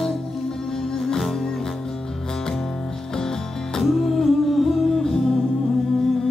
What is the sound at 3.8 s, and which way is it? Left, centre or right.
Music, centre.